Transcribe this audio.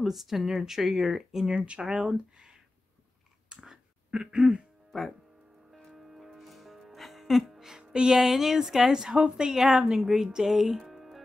Was to nurture your inner child. But yeah, anyways, guys, hope that you're having a great day.